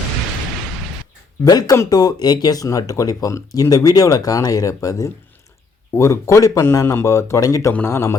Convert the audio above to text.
Welcome to AKS நாட்டுக்கோழி form. இந்த வீடியோவில் காண இருப்பது, ஒரு கோழி பண்ணை நம்ம தொடங்கிட்டோம்னா நம்ம